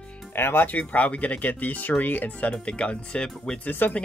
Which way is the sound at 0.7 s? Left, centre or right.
Left.